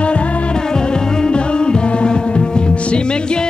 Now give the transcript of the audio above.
Si me quieres.